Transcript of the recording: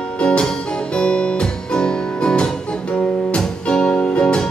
(no speech)